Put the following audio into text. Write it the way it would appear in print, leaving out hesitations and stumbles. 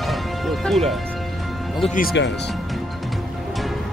Look, cool that. Oh, look at these guys.